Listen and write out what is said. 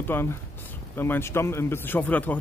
Dann mein Stammimbiss. Ich hoffe, dass